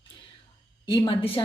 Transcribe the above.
ഈ മദ്യശാല.